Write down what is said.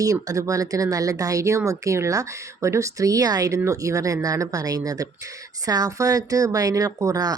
അതുപോലെ തന്നെ നല്ല ധൈര്യവുമൊക്കെയുള്ള ഒരു സ്ത്രീയായിരുന്നു ഇവർ എന്നാണ് പറയുന്നത്. സാഫറത്ത് ബൈനൽ ഖുറ.